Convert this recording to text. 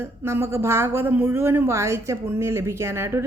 നമുക്ക് ഭാഗവതം മുഴുവനും വായിച്ച പുണ്യം ലഭിക്കാനായിട്ടൊരു